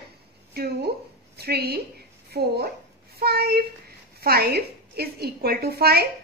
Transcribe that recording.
2, 3, 4, 5. 5 is equal to 5.